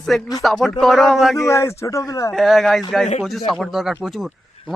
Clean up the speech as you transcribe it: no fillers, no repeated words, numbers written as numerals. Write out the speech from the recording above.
একটু সাপোর্ট করো আমাকে। ছোটবেলা। হ্যাঁ গাইস, গাইস, প্রচুর সাপোর্ট দরকার, প্রচুর।